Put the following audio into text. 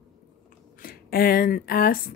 And ask